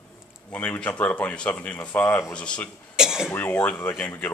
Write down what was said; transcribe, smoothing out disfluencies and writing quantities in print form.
When they jumped right up on you 17-5, were you worried that that game could get